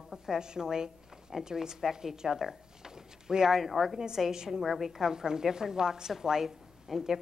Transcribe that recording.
Professionally and to respect each other. We are an organization where we come from different walks of life and different